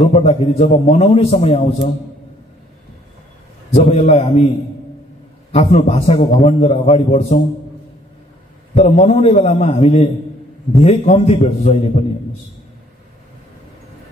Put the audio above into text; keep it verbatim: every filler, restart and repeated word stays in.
पर्दाखेरि जब मनाउने समय आउँछ, जब यसलाई हामी आफ्नो भाषाको घमण्ड गरेर अगाडि बढ्छौँ, तर मनाउने बेलामा हामीले धेरै कम्ती भेट्छौँ जहिले पनि। हेर्नुहोस्।